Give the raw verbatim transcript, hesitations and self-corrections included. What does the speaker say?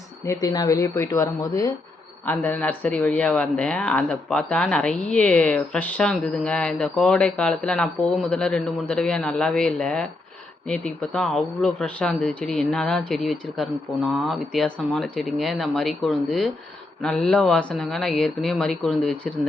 நேற்று நான் வெளியே போயிட்டு வரும்போது அந்த நர்சரி வழியாக வந்தேன். அந்த பார்த்தா நிறைய ஃப்ரெஷ்ஷாக இருந்ததுங்க. இந்த கோடை காலத்தில் நான் போகும்போதெல்லாம் ரெண்டு மூணு தடவையாக நல்லாவே இல்லை. நேற்றுக்கு பார்த்தா அவ்வளோ ஃப்ரெஷ்ஷாக இருந்தது செடி. என்ன தான் செடி வச்சுருக்காருன்னு போனால் வித்தியாசமான செடிங்க. இந்த மறிக்கொழுந்து நல்ல வாசனைங்க. நான் ஏற்கனவே மறிக்கொழுந்து வச்சுருந்தேன்.